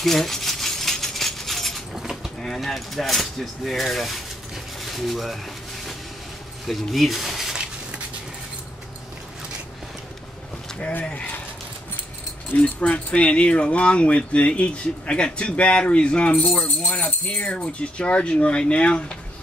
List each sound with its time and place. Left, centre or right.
0.0 s a sound: centre
2.0 s livestock: centre
2.4 s speech: centre
6.7 s speech: centre
10.8 s speech: left
12.8 s speech: left
16.6 s speech: left
17.7 s speech: left